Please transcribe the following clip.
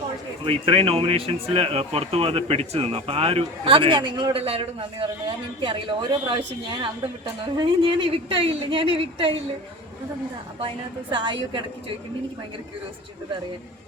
അപ്പോൾ ഇത്രയും നോമിനേഷൻസിൽ പുറത്തു പോകാതെ പിടിച്ചു നിന്നു. അപ്പോൾ ആ ഒരു അത് ഞാൻ നിങ്ങളോട് എല്ലാവരോടും നന്ദി പറയുന്നത്. കാരണം എനിക്കറിയില്ല, ഓരോ പ്രാവശ്യം ഞാൻ അന്തം വിട്ടെന്ന് പറഞ്ഞാൽ ഞാൻ എവിക്റ്റായില്ല, ഞാൻ എവിക്റ്റായില്ല, അതെന്താ? അപ്പൊ അതിനകത്ത് സായിയൊക്കെ ഇടയ്ക്ക് ചോദിക്കുമ്പോൾ എനിക്ക് ഭയങ്കര ക്യൂരിയോസിറ്റി ഉണ്ട് അറിയാൻ.